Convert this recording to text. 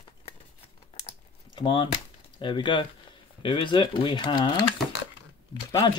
Come on. There we go. Who is it? We have Badger.